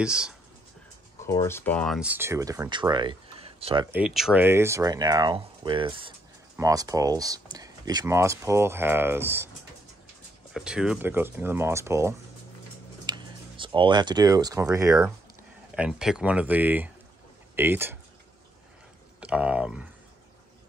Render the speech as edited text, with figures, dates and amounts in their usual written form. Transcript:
Corresponds to a different tray. So I have 8 trays right now with moss poles. Each moss pole has a tube that goes into the moss pole. So all I have to do is come over here and pick one of the 8.